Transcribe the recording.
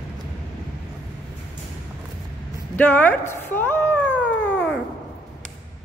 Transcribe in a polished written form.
4, 4.